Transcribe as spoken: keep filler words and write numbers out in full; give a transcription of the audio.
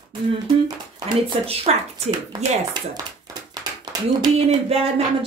Mm-hmm. And it's attractive. Yes. You being in bad mama.